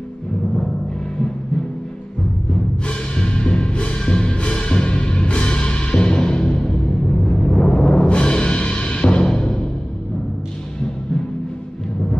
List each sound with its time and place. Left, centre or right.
2.9 s music: left